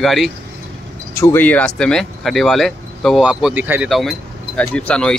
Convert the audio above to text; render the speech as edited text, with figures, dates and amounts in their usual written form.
गाड़ी छू गई है रास्ते में खड्डे वाले, तो वो आपको दिखाई देता हूँ मैं। अजीब सा नॉइस।